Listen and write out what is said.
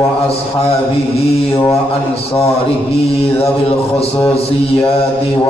Wa ashabihi wa ansarihi dzawil khususiyati.